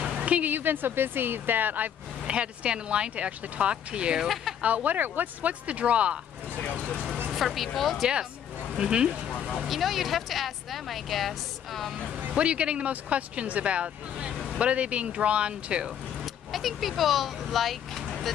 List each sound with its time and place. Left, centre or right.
0.1 s speech: right
2.2 s speech: right
6.5 s speech: left
7.3 s speech: centre
8.7 s speech: centre
9.7 s speech: centre
12.3 s speech: right
16.5 s speech: centre